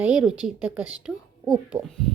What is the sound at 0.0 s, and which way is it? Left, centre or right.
A woman's voice, centre.